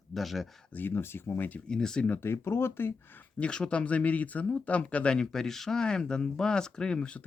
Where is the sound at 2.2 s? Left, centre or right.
Left.